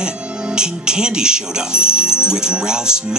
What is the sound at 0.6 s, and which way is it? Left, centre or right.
Speech, right.